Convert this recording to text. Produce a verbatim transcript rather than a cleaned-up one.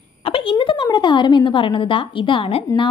അപ്പോൾ ഇന്നത്തെ നമ്മുടെ താരം എന്ന് പറയുന്നത് ദാ ഇതാണ്.